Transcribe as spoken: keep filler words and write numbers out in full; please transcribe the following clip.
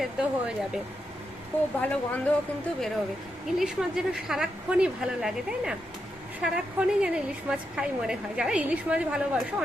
সেদ্ধ হয়ে যাবে, খুব ভালো গন্ধও কিন্তু বেরোবে। ইলিশ মাছ যেন সারাক্ষণই ভালো লাগে, তাই না? সারাক্ষণই যেন ইলিশ মাছ খাই মনে হয়। যারা ইলিশ মাছ ভালোবাসো।